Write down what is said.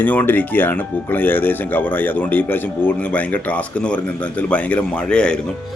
കഴിഞ്ഞുകൊണ്ടിരിക്കുകയാണ്. പൂക്കളം ഏകദേശം കവറായി. അതുകൊണ്ട് ഈ പ്രാവശ്യം പൂവിടുന്നത് ഭയങ്കര ടാസ്ക് എന്ന് പറയുന്നത് എന്താണെന്ന് വെച്ചാൽ ഭയങ്കര മഴയായിരുന്നു.